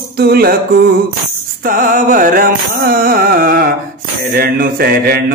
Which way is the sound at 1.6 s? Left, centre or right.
Right.